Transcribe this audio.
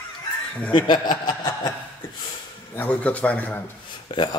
Ja. Ja, goed, ik had te weinig ruimte. Ja.